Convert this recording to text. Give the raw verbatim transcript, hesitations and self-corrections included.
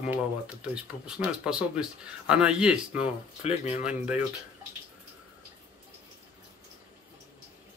Маловато. То есть пропускная способность, она есть, но флегме она не дает.